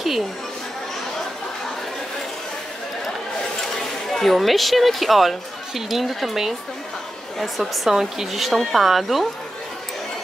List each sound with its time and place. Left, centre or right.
3.7 s speech: centre